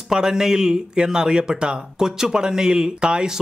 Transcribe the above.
പടന്നയിൽ എന്നറിയപ്പെട്ട കൊച്ചു പടന്നയിൽ തായ്.